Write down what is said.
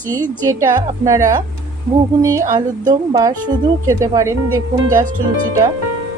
যেটা আপনারা ঘুগনি, আলুর দম বা শুধু খেতে পারেন। দেখুন জাস্ট লুচিটা।